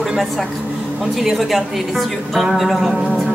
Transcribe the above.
Le massacre. On dit les regarder, les yeux hors de leur orbite.